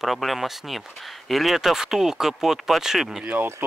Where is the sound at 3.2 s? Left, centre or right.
Right.